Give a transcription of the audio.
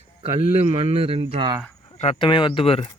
கல் மண் ரெண்டா ரத்தமே வந்து பாரு.